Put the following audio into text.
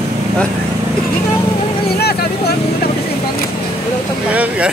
Dito ako kanina, sabi ko, pumunta ko sa Impanis. Wala utang ba?